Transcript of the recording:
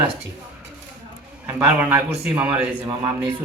Plastic. আমি বারবার না করছি মামার, যে মামা আপনি।